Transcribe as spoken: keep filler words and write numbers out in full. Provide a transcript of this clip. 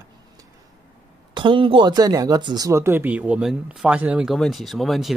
通过这两个指数的对比，我们发现了一个问题，什么问题？